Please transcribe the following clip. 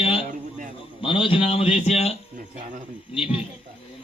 మనోజ్ నామధేస్య నీ పేరు.